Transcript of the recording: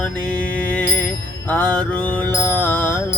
அருளாளனே.